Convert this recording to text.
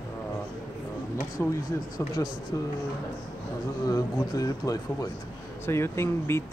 Not so easy to suggest a good reply for white. So you think b3?